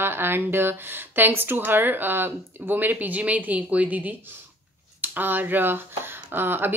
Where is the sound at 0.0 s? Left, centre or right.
Right.